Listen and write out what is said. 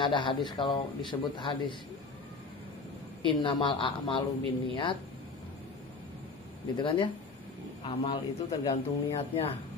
Ada hadis, kalau disebut hadis innamal a'malu binniyat, gitu kan ya. Amal itu tergantung niatnya.